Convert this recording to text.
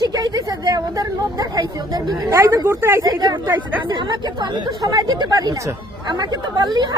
শিখাই দিছে যে ওদের লোভ দেখাইছে, ওদের বিভিন্ন এই যে ঘুরতে আইছে, এই যে ঘুরতে আইছে, দেখছেন? আমাকে তো, আমি তো সময় দিতে পারি না, আমাকে তো বললেই।